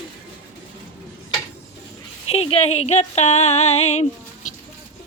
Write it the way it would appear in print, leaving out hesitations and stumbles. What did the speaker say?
Higa-higa time.